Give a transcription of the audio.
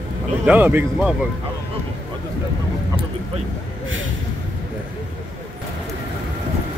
I mean, Don big as a motherfucker. I remember. I just can't remember. I remember his face. Yeah.